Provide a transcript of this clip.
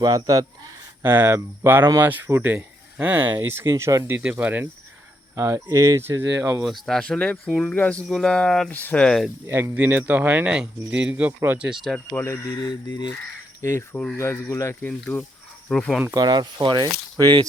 অর্থাৎ 12 মাস ফুটে। হ্যাঁ, স্ক্রিনশট দিতে পারেন। এই হচ্ছে যে অবস্থা। আসলে ফুল গাছগুলার একদিনে তো হয় নাই, দীর্ঘ প্রচেষ্টার ফলে ধীরে ধীরে এই ফুল গাছগুলা কিন্তু রোপণ করার পরে হয়েছে।